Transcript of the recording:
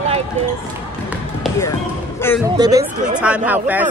Like this. Yeah. And they basically time how fast.